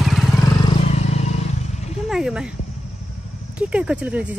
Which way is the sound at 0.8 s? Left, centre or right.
Left.